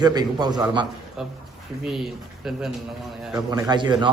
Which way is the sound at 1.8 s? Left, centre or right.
Centre.